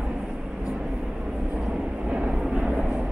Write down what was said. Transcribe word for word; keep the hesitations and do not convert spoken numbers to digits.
(no speech)